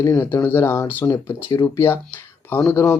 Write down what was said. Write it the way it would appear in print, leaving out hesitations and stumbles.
લઈને 3825 રૂપિયા. ભાવનગરમાં.